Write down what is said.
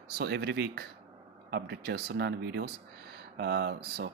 So every week update చేస్తున్నాను videos. So.